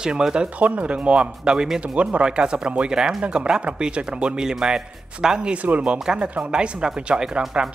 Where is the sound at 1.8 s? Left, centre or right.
Right.